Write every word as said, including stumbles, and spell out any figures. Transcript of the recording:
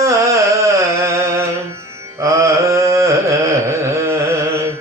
ஆ.